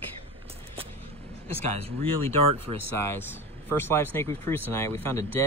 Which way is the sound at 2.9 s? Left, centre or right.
Centre.